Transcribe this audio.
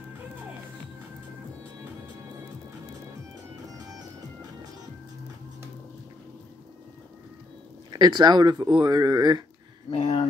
It's out of order. Man.